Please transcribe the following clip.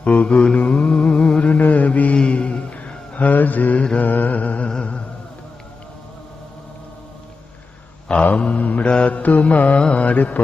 ওগো নূর নবী হযরত, আমরা তোমার।